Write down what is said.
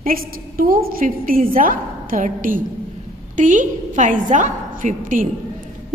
Next 2 15s are 30, 3 5s are 15.